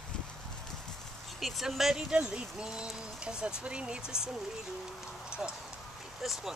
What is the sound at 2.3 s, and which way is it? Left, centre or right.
Speech, centre.